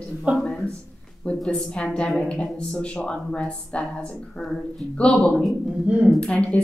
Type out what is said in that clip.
Moment with this pandemic and the social unrest that has occurred globally and is